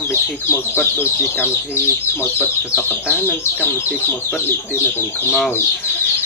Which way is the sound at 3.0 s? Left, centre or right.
Left.